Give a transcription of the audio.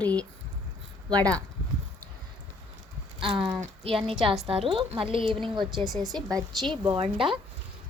వడ ఇవన్నీ చేస్తారు. మళ్ళీ ఈవినింగ్ వచ్చేసేసి బజ్జీ, బోండా.